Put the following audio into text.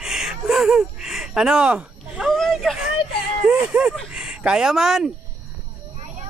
Ano? Oh my God! Kaya man?